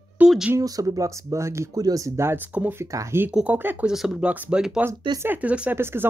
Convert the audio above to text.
Tudinho sobre o Bloxburg, curiosidades, como ficar rico, qualquer coisa sobre o Bloxburg, posso ter certeza que você vai pesquisar.